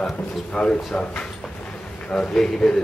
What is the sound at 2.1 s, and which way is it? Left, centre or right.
Speech, centre.